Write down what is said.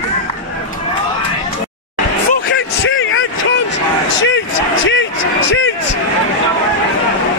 Fucking cheat, cunt! Cheat! Cheat! Cheat!